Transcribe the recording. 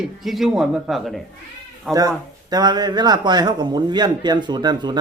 40 งวดมันพาก็ได้ เอาบ่ แต่ว่าเวลาปล่อยเฮาก็หมุนเวียนเปลี่ยนสูตรนั้นสูตร